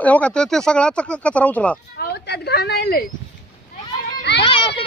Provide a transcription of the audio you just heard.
हे बघा, ते सगळा कचरा उचला. अहो, त्यात घाण आहे लय.